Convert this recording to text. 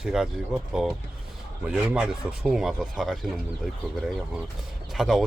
가지고 또 뭐 10마리씩 20마리씩 사가시는 분도 있고 그래요. 찾아오.